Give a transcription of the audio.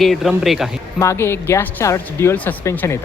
Drum brake आहे. मागे gas charge dual suspension येतं.